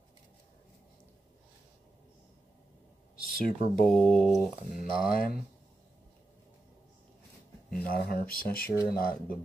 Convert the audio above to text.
Super Bowl 9. Not 100% sure. Not the